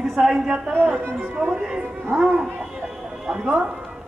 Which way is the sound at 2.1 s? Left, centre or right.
Centre.